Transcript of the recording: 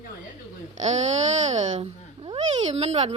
เออ เฮ้ย มันหวาน